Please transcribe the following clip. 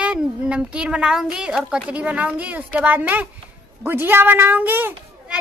नमकीन बनाऊंगी और कचरी बनाऊंगी, उसके बाद में गुजिया बनाऊंगी।